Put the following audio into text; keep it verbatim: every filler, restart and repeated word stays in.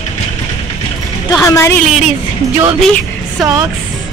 तो हमारी लेडीज़ जो भी सॉक्स।